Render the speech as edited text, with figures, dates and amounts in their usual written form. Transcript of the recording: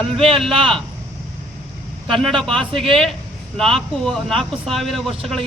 ಅಲ್ವೇ ಅಲ್ಲ. ಕನ್ನಡ ಭಾಷೆಗೆ 4000 ವರ್ಷಗಳ.